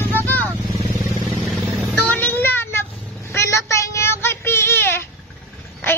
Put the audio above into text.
Ako. Tuling na pinatay ngayon kay PE eh. Ay.